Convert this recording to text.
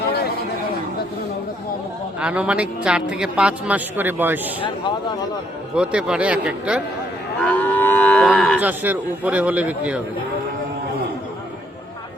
আনুমানিক 4 থেকে 5 মাস করে বয়স হতে পারে এক একটা। 50-এর উপরে হলে বিক্রি হবে।